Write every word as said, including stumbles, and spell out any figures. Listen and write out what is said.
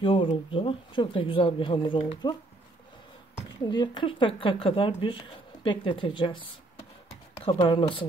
Yoğruldu. Çok da güzel bir hamur oldu. Şimdi kırk dakika kadar bir bekleteceğiz kabarmasını.